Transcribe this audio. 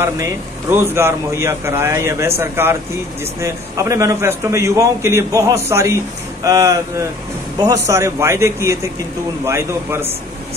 ने रोजगार मुहैया कराया। यह वह सरकार थी जिसने अपने मैनिफेस्टो में युवाओं के लिए बहुत सारे वायदे किए थे, किंतु उन वायदों पर।